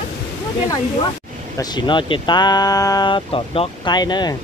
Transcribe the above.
Ta chỉ nói chỉ ta tỏ đo cái nữa.